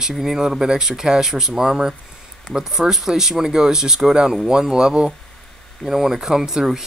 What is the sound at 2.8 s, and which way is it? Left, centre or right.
Speech, centre.